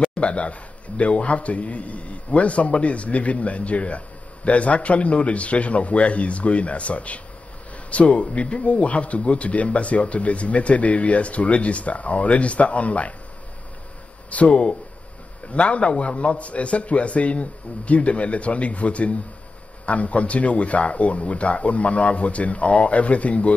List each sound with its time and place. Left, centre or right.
0.1 s speech: left
14.3 s speech: left